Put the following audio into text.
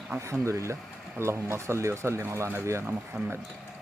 আলহামদুলিল্লাহ। আল্লাহুম্মা সাল্লি ওয়া সাল্লিম আলা নবিয়ানা মুহাম্মদ।